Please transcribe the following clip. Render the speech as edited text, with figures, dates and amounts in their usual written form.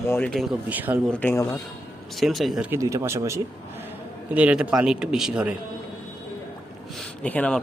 মলি ট্যাঙ্কও বিশাল বড় ট্যাঙ্ক আমার, same size আর কি, দুইটা পাশাপাশি, কিন্তু এটাতে পানি একটু বেশি ধরে। এখানে আমার।